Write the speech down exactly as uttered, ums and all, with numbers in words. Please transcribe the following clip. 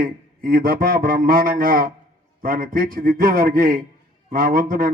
ఈ దఫా బ్రహ్మాండంగా దాన్ని తీర్చిదిద్దేదానికి నా వంతు నేను.